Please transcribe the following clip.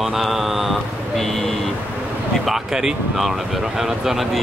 Zona di Bacari, no, non è vero, è una zona di